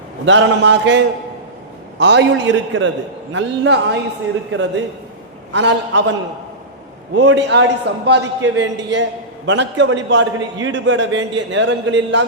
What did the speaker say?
உதாரணமாக ஆயுள் இருக்கிறது, நல்ல ஆயுசு இருக்கிறது. ஆனால் அவன் ஓடி ஆடி சம்பாதிக்க வேண்டிய வணக்க வழிபாடுகளில் ஈடுபட வேண்டிய நேரங்களெல்லாம்.